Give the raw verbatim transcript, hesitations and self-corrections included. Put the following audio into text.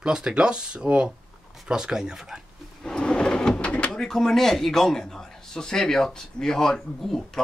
Plass til glass og flasker innenfor der. Når vi kommer ned i gangen her, så ser vi at vi har god plass.